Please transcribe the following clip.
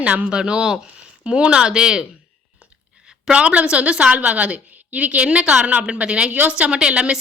நம்பணும். மூணாவது, ப்ராப்ளம்ஸ் வந்து சால்வ் ஆகாது. இதுக்கு என்ன காரணம் அப்படின்னு பார்த்தீங்கன்னா, யோசிச்சா மட்டும் எல்லாமே.